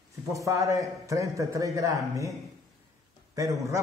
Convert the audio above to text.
Si può fare 33 grammi per un